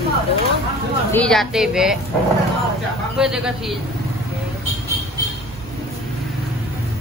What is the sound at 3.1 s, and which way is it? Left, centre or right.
Speech, centre.